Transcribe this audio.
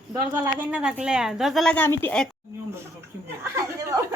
দরজা লাগাই না থাকলে দরজা লাগা আমি।